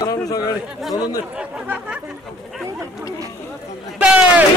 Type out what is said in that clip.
अगाडि।